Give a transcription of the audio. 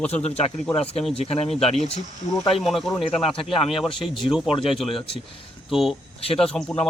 বছর ধরে চাকরি করে আজকে আমি যেখানে আমি দাঁড়িয়েছি, পুরোটাই মনে করুন এটা না থাকলে আমি আবার সেই জিরো পর্যায়ে চলে যাচ্ছি। তো সেটা সম্পূর্ণ।